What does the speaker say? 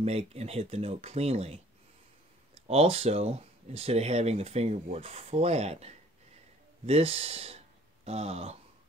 Make and hit the note cleanly. Also, instead of having the fingerboard flat, this